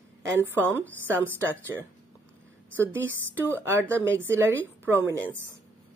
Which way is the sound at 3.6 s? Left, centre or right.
Centre.